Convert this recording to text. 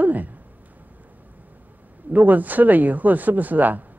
呢？如果吃了以后，是不是啊？